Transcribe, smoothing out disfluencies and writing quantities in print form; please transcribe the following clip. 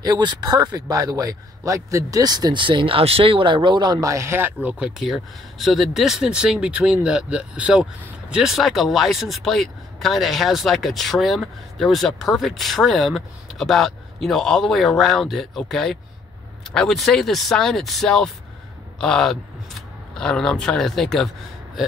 It was perfect, by the way. Like the distancing, I'll show you what I wrote on my hat real quick here. So the distancing between the so just like a license plate kind of has like a trim, there was a perfect trim about, you know, all the way around it, okay? I would say the sign itself, I don't know, I'm trying to think of,